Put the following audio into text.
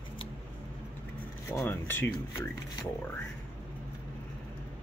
1, 2, 3, 4.